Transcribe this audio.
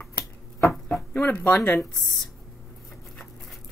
You want abundance.